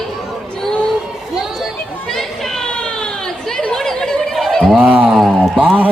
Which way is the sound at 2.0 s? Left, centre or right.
Centre.